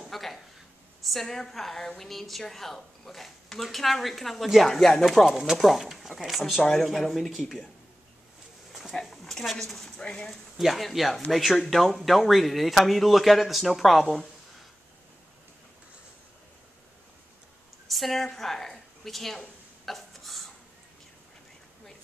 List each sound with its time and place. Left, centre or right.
0.1 s a sound: centre
1.0 s a woman's voice: centre
9.2 s a woman's voice: centre
9.9 s speech: centre
10.6 s a woman's voice: centre
17.8 s a woman's voice: centre
19.9 s a sound: centre